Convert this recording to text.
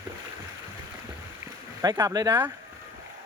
ไปกลับเลยนะ